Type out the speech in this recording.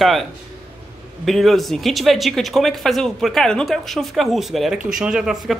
Brilhosinho. Quem tiver dica de como é que fazer o... Cara, eu não quero que o chão fique russo, galera. Que o chão já fica